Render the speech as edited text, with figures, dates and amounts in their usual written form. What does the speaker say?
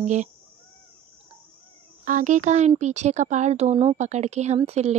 आगे का एंड पीछे का पार्ट दोनों पकड़ के हम सिल।